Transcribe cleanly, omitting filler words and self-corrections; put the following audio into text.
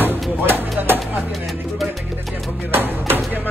Oye, cuéntanos, ¿qué más tienes? Disculpa que te quite tiempo aquí rapidito. ¿Qué más?